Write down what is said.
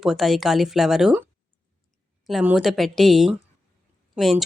పోతాయి కాలీఫ్లవరు. ఇలా మూత పెట్టి వేయించు.